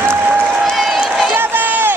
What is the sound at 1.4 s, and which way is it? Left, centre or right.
Run, right.